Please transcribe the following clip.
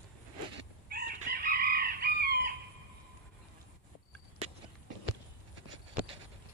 (no speech)